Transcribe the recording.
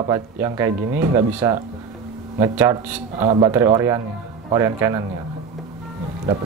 Yang kayak gini nggak bisa ngecharge baterai Orion ya, Orion Canon ya. Dapat.